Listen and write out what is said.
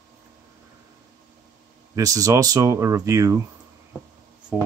This is also a review for